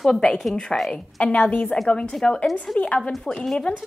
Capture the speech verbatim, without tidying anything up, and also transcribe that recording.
A baking tray. And now these are going to go into the oven for eleven to